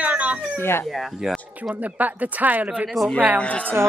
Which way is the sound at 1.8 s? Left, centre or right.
Right.